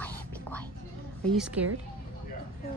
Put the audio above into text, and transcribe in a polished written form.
Quiet, be quiet. Are you scared?